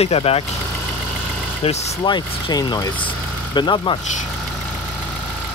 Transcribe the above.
Take that back. There's slight chain noise, but not much.